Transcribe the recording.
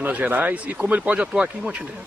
Minas Gerais e como ele pode atuar aqui em Montenegro.